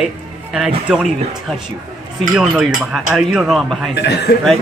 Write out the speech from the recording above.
And I don't even touch you. So you don't know you're behind. You don't know I'm behind you, right?